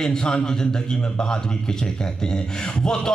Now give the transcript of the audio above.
इंसान की ज़िंदगी में बहादुरी किसे कहते हैं। वो तो।